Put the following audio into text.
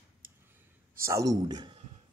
Salud.